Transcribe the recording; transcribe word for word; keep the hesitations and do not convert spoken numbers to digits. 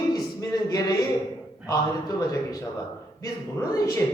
İsminin gereği ahirette olacak inşallah. Biz bunun için.